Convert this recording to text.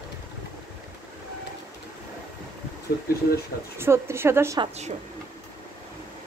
36,700। 36,700।